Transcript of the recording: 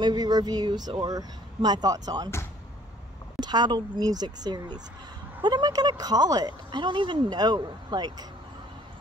Movie reviews or my thoughts on. Titled music series. What am I gonna call it? I don't even know. Like,